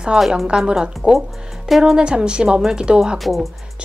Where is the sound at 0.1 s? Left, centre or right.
Centre.